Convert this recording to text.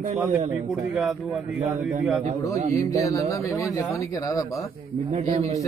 వాళ్ళది పీకుడిది కాదు, అది కాదు, ఇది కాదు. ఇప్పుడు ఏం చేయాలన్నా మేమేం చెప్పడానికి రాదబ్బా. ఏం.